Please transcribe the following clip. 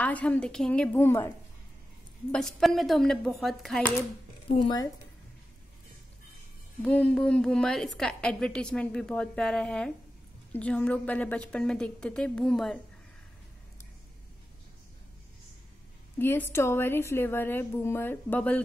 आज हम देखेंगे बूमर। बचपन में तो हमने बहुत खाई है boomer, boom boom boomer. इसका एडवर्टीजमेंट भी बहुत प्यारा है जो हम लोग पहले बचपन में देखते थे। बूमर, ये स्ट्रॉबेरी फ्लेवर है बूमर, बबल।